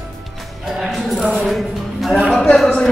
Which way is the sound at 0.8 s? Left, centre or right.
Centre.